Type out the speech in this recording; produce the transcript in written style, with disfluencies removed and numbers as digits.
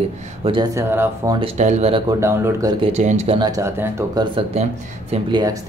और जैसे अगर आप फ़ॉन्ट स्टाइल वगैरह को डाउनलोड करके चेंज करना चाहते हैं तो कर सकते हैं। सिंपली।